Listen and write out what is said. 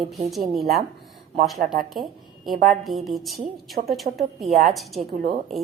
ভেজে নিলাম মশলাটাকে। এবার দিয়ে দিচ্ছি ছোট ছোট পেঁয়াজ, যেগুলো এই।